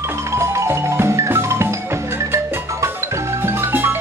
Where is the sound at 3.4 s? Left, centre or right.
Right.